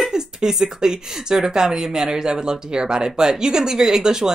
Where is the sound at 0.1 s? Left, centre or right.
Centre.